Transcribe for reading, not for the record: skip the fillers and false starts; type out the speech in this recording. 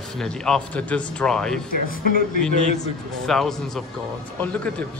Definitely after this drive, definitely we need thousands of gourds. Oh, look at the